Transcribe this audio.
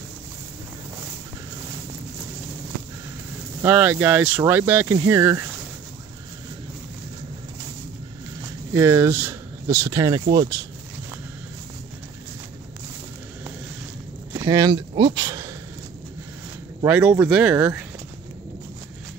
All right, guys, so right back in here is the Satanic Woods. And, oops, right over there